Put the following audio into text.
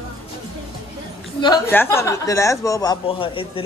No. That's the last bulb I bought her. It's the